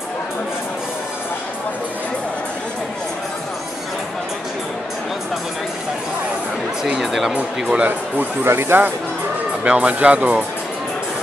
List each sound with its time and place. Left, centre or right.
6.8 s speech: centre
7.3 s speech: right
8.5 s speech: right
9.6 s speech: right